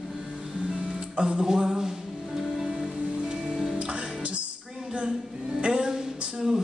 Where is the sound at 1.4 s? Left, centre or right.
Right.